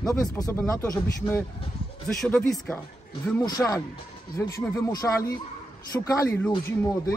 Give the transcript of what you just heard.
Nowym sposobem na to, żebyśmy ze środowiska wymuszali, szukali ludzi młodych.